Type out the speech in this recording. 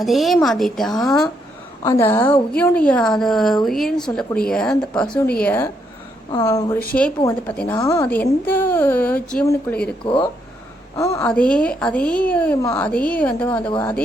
அதே மாதிரி தான் அந்த உயிருடைய, அந்த உயிர்னு சொல்லக்கூடிய அந்த பசுடைய ஒரு ஷேப்பு வந்து பார்த்திங்கன்னா, அது எந்த ஜீவனுக்குள்ளே இருக்கோ அதே அதே அதே அந்த அந்த அதே.